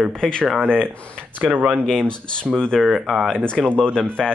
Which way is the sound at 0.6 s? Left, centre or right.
Left.